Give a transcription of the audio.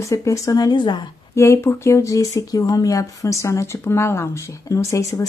Você personalizar. E aí, por que eu disse que o Home Up funciona tipo uma launcher? Não sei se você